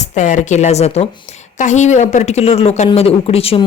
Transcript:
तयार केला जातो. काही पर्टिक्युलर लोकांमध्ये उकडीचे.